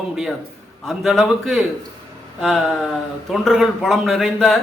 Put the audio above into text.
முடியாது. அந்த அளவுக்கு தொண்டர்கள் பலம் நிறைந்த.